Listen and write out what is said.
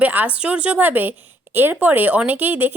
আশ্চর্যভাবে এরপরে অনেকেই দেখে।